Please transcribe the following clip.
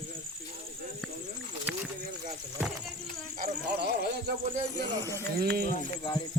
হুম।